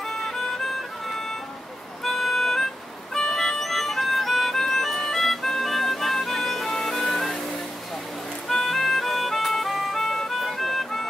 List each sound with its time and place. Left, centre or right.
0.1 s music: centre
8.4 s music: centre